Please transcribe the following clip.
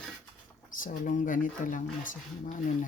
So, long ganito lang. Mas maano na.